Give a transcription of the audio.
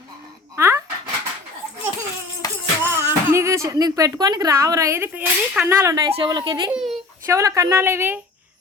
నీకు పెట్టుకోనికి రావురా. ఏది కన్నాలు ఉన్నాయి చెవులకి? ఇది చెవుల కన్నాలు ఇవి.